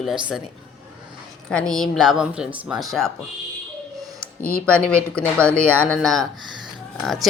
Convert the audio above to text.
Jewellers అని. కానీ ఏం లాభం ఫ్రెండ్స్ మా షాపు. ఈ పని పెట్టుకునే బదులు యానన్నా.